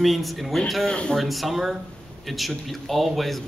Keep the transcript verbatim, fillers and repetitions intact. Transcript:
Means in winter or in summer, it should be always.